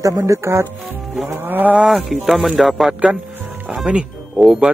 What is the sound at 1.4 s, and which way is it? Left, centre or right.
Speech, right.